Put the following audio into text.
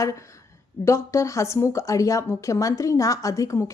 Doctor Hasmukh Adhia, મુખ્યમંત્રીના અધિક મુખ્ય.